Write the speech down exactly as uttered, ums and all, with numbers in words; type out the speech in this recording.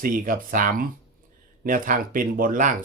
สี่ กับ สาม แนวทางเป็นบนล่าง